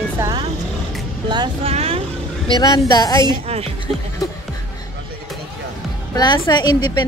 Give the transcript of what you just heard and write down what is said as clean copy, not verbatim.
Sa Plaza Miranda ay Plaza Independencia.